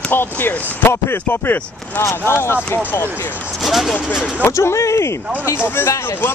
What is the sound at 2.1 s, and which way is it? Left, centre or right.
Speech, left.